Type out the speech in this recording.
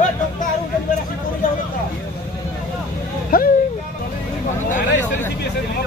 Hai.